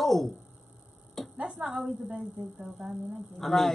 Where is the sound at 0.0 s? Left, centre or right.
Centre.